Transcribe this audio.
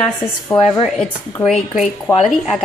Lasts forever. It's great, great quality. I